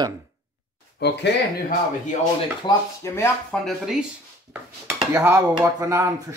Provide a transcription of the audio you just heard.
Okay, nu hab wie hia aul de Klotz jemoakt von dit Ries. Hia hab wie waut wie nanen